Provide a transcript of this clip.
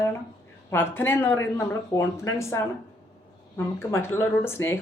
പ്രാർത്ഥന എന്ന് പറയുന്നത് നമ്മുടെ കോൺഫിഡൻസാണ്. നമുക്ക് മറ്റുള്ളവരോട് സ്നേഹം.